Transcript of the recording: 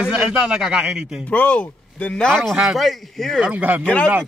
It's not like I got anything. Bro, the knocks is right here. I don't have no knocks.